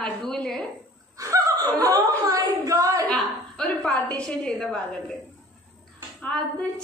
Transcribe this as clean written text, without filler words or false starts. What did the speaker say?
നടുവില് Oh my God. ഒരു partition ചെയ്ത ഭാഗമുണ്ട്. അത്.